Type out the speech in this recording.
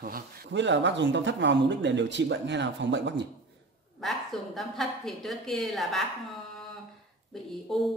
Không biết là bác dùng tam thất vào mục đích để điều trị bệnh hay là phòng bệnh bác nhỉ? Bác dùng tam thất thì trước kia là bác bị u.